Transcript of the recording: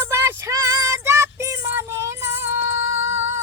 ভালোবাসা জাতি মানে না।